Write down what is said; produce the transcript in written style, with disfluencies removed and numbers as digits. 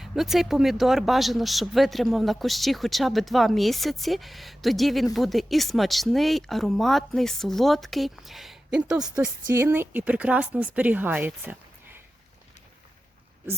Ну, цей помідор бажано, щоб витримав на кущі хоча б 2 місяці. Тоді він буде і смачний, ароматний, солодкий. Він товстостінний і прекрасно зберігається.